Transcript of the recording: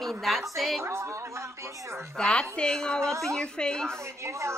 Mean that thing? That thing all up in your face?